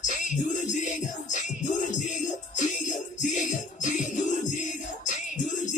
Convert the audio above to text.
Do the jigger, do the jigger, jigger, jigger, jigger, do the jigger, do the.